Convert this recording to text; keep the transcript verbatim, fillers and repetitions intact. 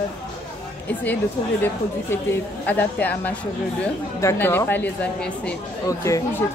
Essayer de trouver des produits qui étaient adaptés à ma chevelure, qui D'accord. n'allaient pas les agresser. Ok. Du coup, j'ai